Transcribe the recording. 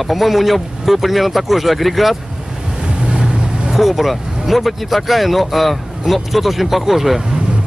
По-моему, у него был примерно такой же агрегат. Кобра. Может быть, не такая, но что-то очень похожее.